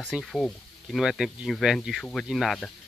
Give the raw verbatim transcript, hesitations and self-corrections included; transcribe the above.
Sem fogo, que não é tempo de inverno, de chuva, de nada.